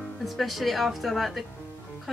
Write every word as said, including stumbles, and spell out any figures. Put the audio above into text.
Especially after like the